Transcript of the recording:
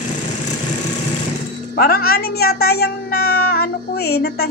Parang anim yata yung na ano ko eh, natahi.